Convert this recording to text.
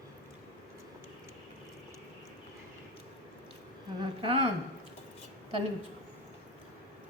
நல்லா இருக்கா? தண்ணி குடிச்சு.